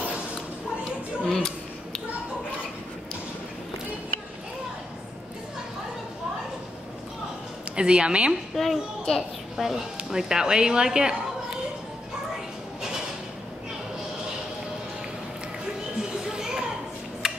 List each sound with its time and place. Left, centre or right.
1.3 s a sound: centre
7.7 s a woman's voice: centre
8.3 s a woman's voice: centre
10.1 s a woman's voice: centre
16.0 s children playing: centre
17.2 s a sound: centre